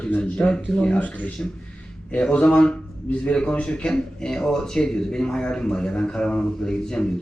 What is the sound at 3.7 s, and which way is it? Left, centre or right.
Speech, centre.